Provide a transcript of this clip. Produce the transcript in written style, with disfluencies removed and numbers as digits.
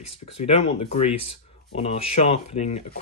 Because we don't want the grease on our sharpening.